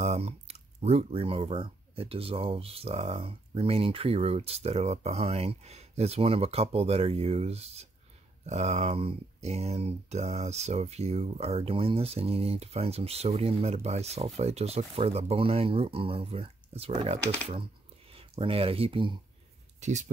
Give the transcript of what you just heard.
Root remover. It dissolves remaining tree roots that are left behind. It's one of a couple that are used. So if you are doing this and you need to find some sodium metabisulfite, just look for the Bonine root remover. That's where I got this from. We're going to add a heaping teaspoon.